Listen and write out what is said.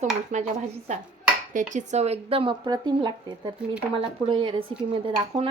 मटणाच्या भाजीचा, त्याची चव एकदम अप्रतिम लागते. तर मी तुम्हाला पुढे रेसिपीमध्ये दाखवणार.